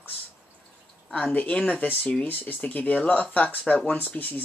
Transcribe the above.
And the aim of this series is to give you a lot of facts about one species